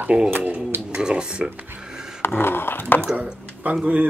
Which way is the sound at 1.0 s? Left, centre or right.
Centre.